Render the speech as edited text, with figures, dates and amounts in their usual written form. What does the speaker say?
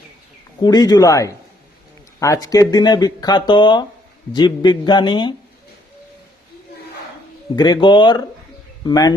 20 জুলাই আজকের দিনে বিখ্যাত জীববিজ্ঞানী গ্রেগর।